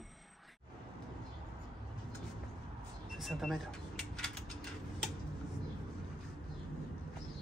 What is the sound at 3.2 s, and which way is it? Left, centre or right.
Speech, centre.